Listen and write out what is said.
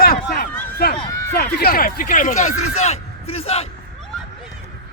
Сам, сам, сам, тікай, тікай, Тікай, зрізай, зрізай!